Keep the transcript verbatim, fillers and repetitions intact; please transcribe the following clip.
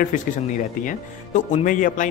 Fish के संग नहीं रहती हैं, तो उनमें ये अप्लाई।